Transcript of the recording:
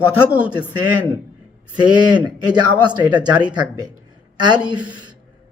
কথা বলতেছেন, সেন, এই যে আওয়াজটা এটা জারি থাকবে। আলিফ।